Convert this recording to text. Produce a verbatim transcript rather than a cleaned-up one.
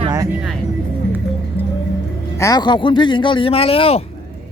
ไหน ยังไง อ้าวขอบคุณพี่หญิงเกาหลีมาแล้ว